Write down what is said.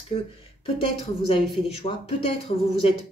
Que peut-être vous avez fait des choix, peut-être vous vous êtes